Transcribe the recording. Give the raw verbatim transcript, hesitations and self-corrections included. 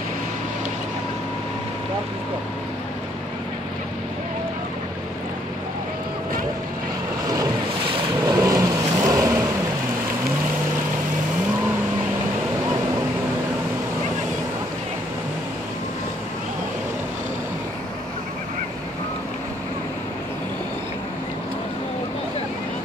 Start i stop.